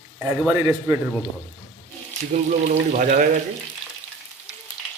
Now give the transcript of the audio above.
একবারে রেস্টুরেন্টের মতো হবে। চিকেনগুলো মোটামুটি ভাজা হয়ে গেছে।